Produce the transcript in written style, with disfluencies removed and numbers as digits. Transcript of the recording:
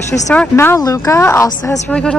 Grocery store. Melaleuca also has really good